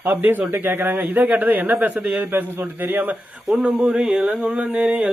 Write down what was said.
அப்படின்னு சொல்லிட்டு கேக்குறாங்க. இதை கேட்டது என்ன பேசுறது ஏது பேசுன்னு சொல்லிட்டு தெரியாம ஒன்னும் புரியல சொல்ல தெரியல.